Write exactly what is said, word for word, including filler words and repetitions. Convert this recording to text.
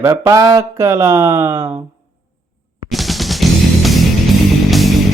பார்க்கலாம்.